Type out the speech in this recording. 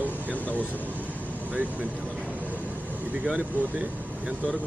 ఎంత అవసరం రైట్ నుంచి ఇది కానీ పోతే ఎంతవరకు.